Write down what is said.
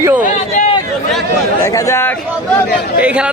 দেখা যাক এই খেলা।